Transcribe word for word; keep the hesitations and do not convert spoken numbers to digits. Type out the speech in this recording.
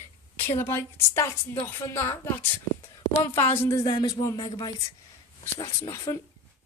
kilobytes. That's nothing, that. That's one thousand of them is one megabyte. So that's nothing.